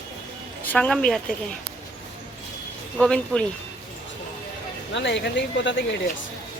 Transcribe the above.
সঙ্গম বিহার থেকে, গোবিন্দপুরি। না না, এখান থেকে কোথা থেকে হেঁটে আসছে?